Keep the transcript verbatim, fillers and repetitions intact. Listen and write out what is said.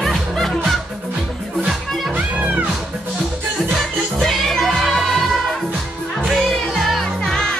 'Cause I got this thriller, thriller.